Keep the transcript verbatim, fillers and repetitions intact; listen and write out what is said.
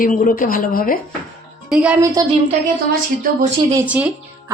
ডিমগুলোকে ভালোভাবে। এদিকে আমি তো ডিমটাকে তোমার সিদ্ধ বসিয়ে দিয়েছি।